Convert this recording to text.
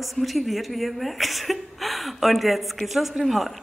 Motiviert, wie ihr merkt. Und jetzt geht's los mit dem Haul.